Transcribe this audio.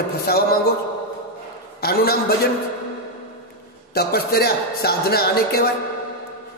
ફસાવા માંગો છો? આનું નામ ભજન? તપશ્ચર્યા સાધના આને કહેવાય?